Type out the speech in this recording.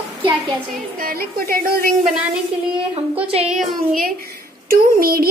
क्या क्या चाहिए। Garlic potato ring बनाने के लिए हमको चाहिए होंगे 2 मीडियम।